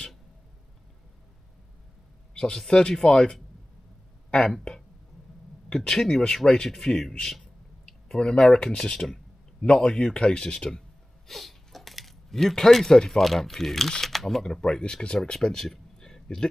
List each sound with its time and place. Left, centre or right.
2.3 s speech: left
5.8 s speech: centre
11.2 s speech: centre